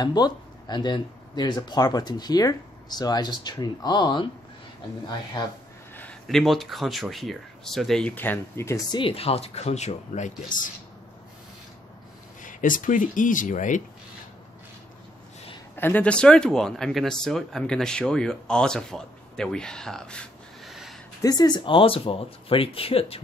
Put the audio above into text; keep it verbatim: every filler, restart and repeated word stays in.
MBot, and then there is a power button here. So I just turn it on, and then I have remote control here, so that you can you can see it how to control like this. It's pretty easy, right? And then the third one, I'm gonna show I'm gonna show you Ozobot that we have. This is Ozobot, very cute.